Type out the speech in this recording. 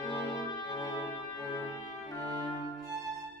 (no speech)